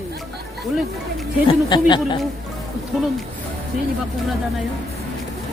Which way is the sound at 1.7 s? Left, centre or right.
Centre.